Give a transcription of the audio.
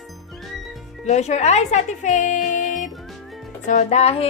Close your eyes, Ate Faith. So, dahil